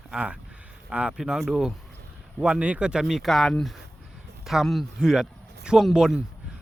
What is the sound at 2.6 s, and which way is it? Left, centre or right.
Speech, right.